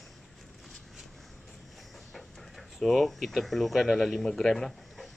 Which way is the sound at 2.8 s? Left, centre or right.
Centre.